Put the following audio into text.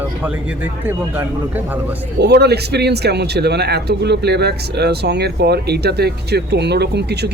হলে গিয়ে দেখতে এবং গানগুলোকে ভালোবাসতে। ওভারঅল এক্সপিরিয়েন্স কেমন ছিল? মানে এতগুলো প্লেব্যাক সং এর পর এইটাতে কিছু একটু অন্যরকম কিছু।